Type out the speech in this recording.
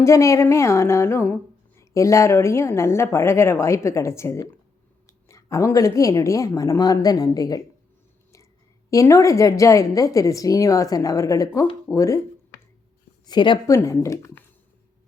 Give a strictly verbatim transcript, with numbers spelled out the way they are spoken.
கொஞ்ச நேரமே ஆனாலும் எல்லாரோடையும் நல்லா பழகிற வாய்ப்பு கிடச்சது. அவங்களுக்கு என்னுடைய மனமார்ந்த நன்றிகள். என்னோட ஜட்ஜாக இருந்த திரு ஸ்ரீனிவாசன் அவர்களுக்கும் ஒரு சிறப்பு நன்றி.